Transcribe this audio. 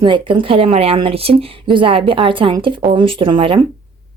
Yakın kalem arayanlar için güzel bir alternatif olmuştur umarım.